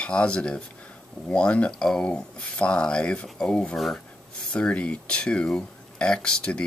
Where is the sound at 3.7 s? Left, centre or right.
Centre.